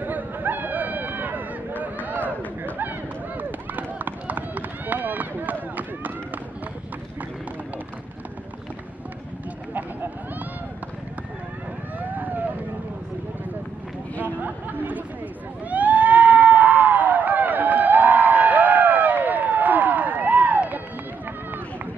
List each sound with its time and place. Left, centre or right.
0.0 s run: right
12.0 s vehicle: right
14.2 s chatter: right
15.7 s a sound: right